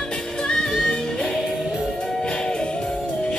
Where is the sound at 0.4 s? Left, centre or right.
Left.